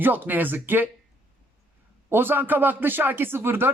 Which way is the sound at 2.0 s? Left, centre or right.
Right.